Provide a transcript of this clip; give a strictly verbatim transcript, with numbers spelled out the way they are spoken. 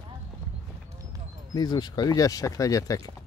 Lizuska, ügyesek legyetek!